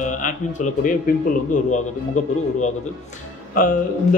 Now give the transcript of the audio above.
ஆக்னின்னு சொல்லக்கூடிய பிம்பிள் வந்து உருவாகுது, முகப்பரு உருவாகுது. இந்த